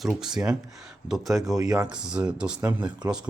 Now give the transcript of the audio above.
Instrukcję do tego, jak z dostępnych klocków.